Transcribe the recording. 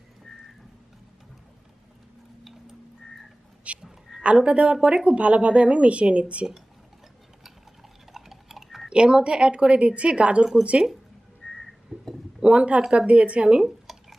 আলুটা দেওয়ার পরে খুব ভালোভাবে আমি মিশিয়ে নিচ্ছি। এর মধ্যে অ্যাড করে দিচ্ছি গাজর কুচি, 1/3 কাপ দিয়েছি আমি।